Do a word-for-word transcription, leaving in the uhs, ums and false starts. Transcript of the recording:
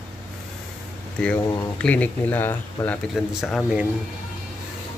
Ito yung clinic nila, malapit lang din sa amin.